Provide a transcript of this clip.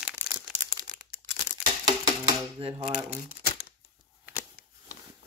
Another good hard one.